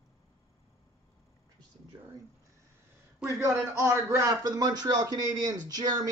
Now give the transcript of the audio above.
Tristan Jarry. We've got an autograph for the Montreal Canadiens, Jeremy